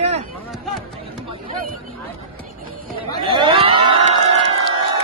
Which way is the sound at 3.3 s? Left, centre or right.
Centre.